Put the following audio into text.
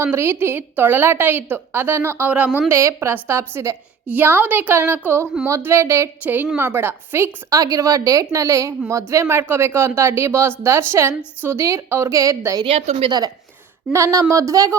ಒಂದು ರೀತಿ ತೊಳಲಾಟ ಇತ್ತು. ಅದನ್ನು ಅವರ ಮುಂದೆ ಪ್ರಸ್ತಾಪಿಸಿದೆ. ಯಾವುದೇ ಕಾರಣಕ್ಕೂ ಮದುವೆ ಡೇಟ್ ಚೇಂಜ್ ಮಾಡಬೇಡ, ಫಿಕ್ಸ್ ಆಗಿರುವ ಡೇಟ್ನಲ್ಲೇ ಮದುವೆ ಮಾಡ್ಕೋಬೇಕು ಅಂತ ಡಿ ಬಾಸ್ ದರ್ಶನ್ ಸುಧೀರ್ ಅವ್ರಿಗೆ ಧೈರ್ಯ ತುಂಬಿದ್ದಾರೆ. ನನ್ನ ಮದುವೆಗೂ.